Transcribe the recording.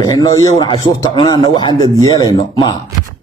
Bixinno iyaguna cashuurta cunaanna waxaan dad yeelayno maaha.